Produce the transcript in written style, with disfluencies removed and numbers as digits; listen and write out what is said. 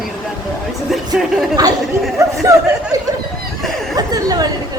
എടുക്കാണ്ട് ആവശ്യത്തിന്. അതല്ല പണിയെടുക്കണം.